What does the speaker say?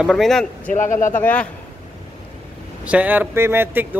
Yang berminat silakan datang ya. CR-V Matic.